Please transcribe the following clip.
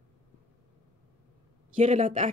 Here, laat ek